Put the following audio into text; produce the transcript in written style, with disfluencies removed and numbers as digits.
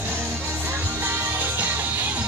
(no speech)